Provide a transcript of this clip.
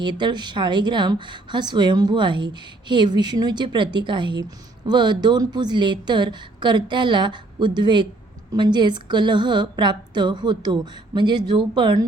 तर शाळीग्राम हा स्वयंभू आहे. हे विष्णूचे प्रतीक आहे व दोन पूजले तर कर्त्याला उद्वेग म्हणजेच कलह प्राप्त होतो. म्हणजे जो पण.